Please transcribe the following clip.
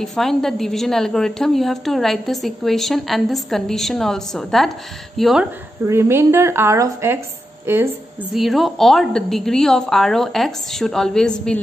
Define the division algorithm, you have to write this equation and this condition also, that your remainder r of x is 0 or the degree of ROX should always be